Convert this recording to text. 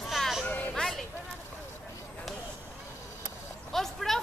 Árbore, vale? Os.